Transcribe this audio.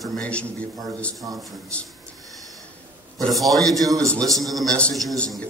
Information to be a part of this conference. But if all you do is listen to the messages and get